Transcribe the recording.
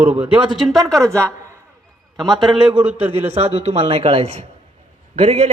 बरोबर देवाचं चिंतन करत जा. त्या म्हाताऱ्याला लय गोड उत्तर दिलं, साधू तुम्हाला नाही कळायचं. घरी गेले.